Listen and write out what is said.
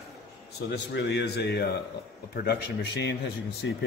So this really is a production machine. As you can see,